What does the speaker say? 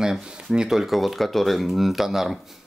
Не только вот которые Тонарм.